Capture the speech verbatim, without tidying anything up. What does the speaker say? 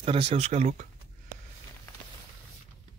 तरह से उसका लुक।